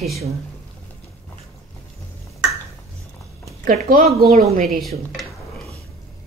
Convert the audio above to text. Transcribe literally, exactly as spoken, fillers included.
કટકો ગોળ ઉમેરીશું.